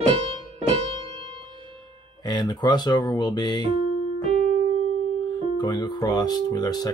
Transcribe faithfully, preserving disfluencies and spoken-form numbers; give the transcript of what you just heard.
And the crossover will be going across with our second.